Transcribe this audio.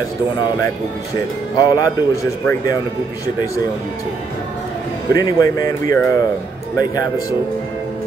Doing all that goofy shit. All I do is just break down the goofy shit they say on YouTube. But anyway, man, we are Lake Havasu.